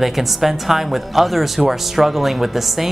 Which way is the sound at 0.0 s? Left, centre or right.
Centre.